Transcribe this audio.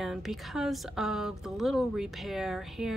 And because of the little repair hair